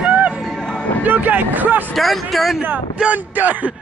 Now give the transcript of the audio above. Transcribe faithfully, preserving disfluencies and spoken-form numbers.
You're getting crushed! Dun dun dun dun!